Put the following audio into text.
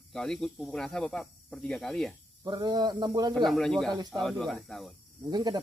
Soalnya pupuk NASA Bapak per 3 kali ya? Per 6 bulan juga. 6 bulan juga. Dua kali setahun juga. Dua kali setahun. Mungkin ke